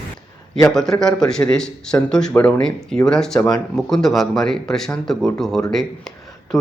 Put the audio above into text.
या पत्रकार परिषदेस संतोष बडवणे, युवराज चव्हाण, मुकुंद वाघमारे, प्रशांत गोटू होरडे.